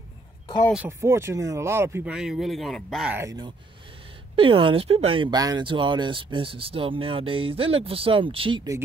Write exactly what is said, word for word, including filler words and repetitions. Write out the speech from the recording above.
Costs a fortune, and a lot of people ain't really gonna buy, you know. Be honest, people ain't buying into all that expensive stuff nowadays. They look for something cheap they